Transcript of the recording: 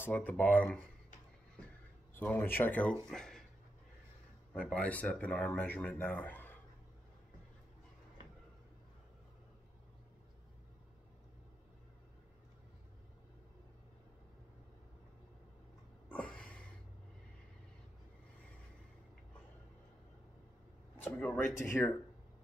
At the bottom. So I'm going to check out my bicep and arm measurement now. So we go right to here.